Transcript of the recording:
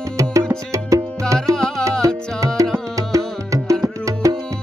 ترا چاراں، ہر روچ۔